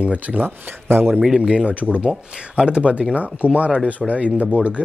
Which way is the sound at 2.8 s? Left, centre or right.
Right.